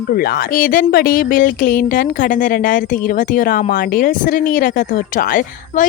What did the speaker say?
இதன்படி bill Clinton கடந்த 2021ஆம் ஆண்டில் சிறுநீரக தொற்றால்